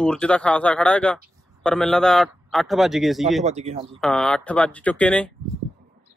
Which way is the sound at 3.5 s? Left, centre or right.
Right.